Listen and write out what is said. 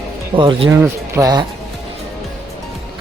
Original spray.